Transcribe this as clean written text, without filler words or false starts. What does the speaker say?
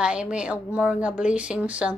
Imi og more nga blessings.